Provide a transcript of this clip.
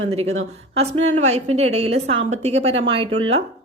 വന്നിരിക്കുന്നു. Husband and വൈഫിന്റെ ഇടയിൽ സാമ്പത്തികപരമായിട്ടുള്ള